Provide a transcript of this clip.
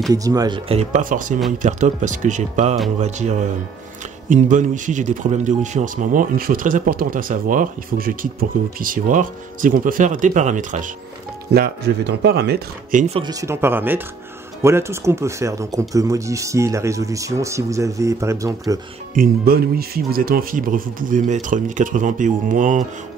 D'image, elle est pas forcément hyper top parce que j'ai pas, on va dire, une bonne Wi-Fi, j'ai des problèmes de Wi-Fi en ce moment. Une chose très importante à savoir, il faut que je quitte pour que vous puissiez voir, c'est qu'on peut faire des paramétrages. Là, je vais dans paramètres, et une fois que je suis dans paramètres, voilà tout ce qu'on peut faire. Donc on peut modifier la résolution. Si vous avez par exemple une bonne Wi-Fi, vous êtes en fibre, vous pouvez mettre 1080p ou moins.